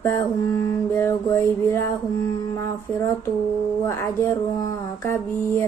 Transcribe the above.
Rabbahum bil ghaibi lahum maghfiratu wa ajrun kabir.